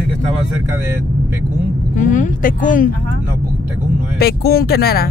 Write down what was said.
Que estaba cerca de Pecún. Tecún. Ajá. No, Tecún no es. Pecún, que no era.